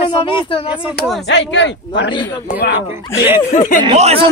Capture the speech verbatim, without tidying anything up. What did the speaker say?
No ha visto, no ha visto. ¡Ey, qué! Para arriba, para abajo. No, eso.